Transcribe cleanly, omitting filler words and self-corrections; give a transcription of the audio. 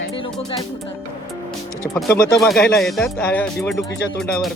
ते लोक गायब होतात. अच्छा, फक्त मतं मागायला येतात निवडणुकीच्या तोंडावर.